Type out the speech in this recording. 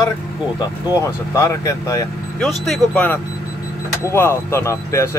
Tarkkuuta, tuohon se tarkentaa ja justiin kun painat kuvaottonappia, se